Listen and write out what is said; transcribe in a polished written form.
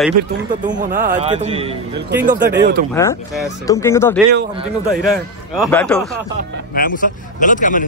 फिर तुम तो तुम हो ना, आज के तुम king of the day हो तुम, हैं? तुम king of the day हो, हम king of the era हैं। बैठो। मैं मूसा गलत क्या मैंने?